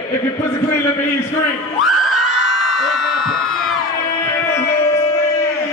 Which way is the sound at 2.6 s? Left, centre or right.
Centre.